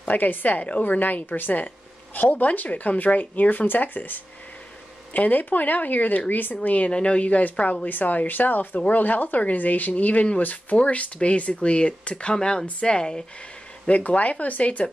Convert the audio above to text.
Like I said, over 90%. A whole bunch of it comes right here from Texas. And they point out here that recently, and I know you guys probably saw yourself, the World Health Organization even was forced basically to come out and say that glyphosate's a